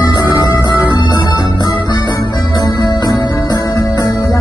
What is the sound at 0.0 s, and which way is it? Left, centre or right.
Music, left.